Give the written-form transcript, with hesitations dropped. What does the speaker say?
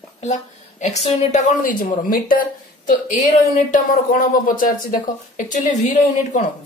ହେଲା। X unit ଟା କଣ ଦେଇଛି ମୋର? ମିଟର। ତ ଏ ର ୟୁନିଟ ଟା ମୋର କଣ ହବ ପଚାରିଛି। ଦେଖ, ଆକ୍ଚୁଆଲି ଭି ର ୟୁନିଟ କଣ?